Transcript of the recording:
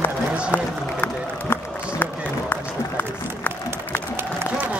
ACL に向けて出場権を勝ち取りたいです。今日の